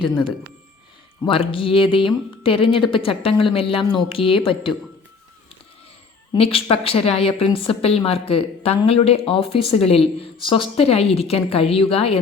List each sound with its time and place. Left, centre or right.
0.0 s speech: centre
6.3 s a woman's voice: centre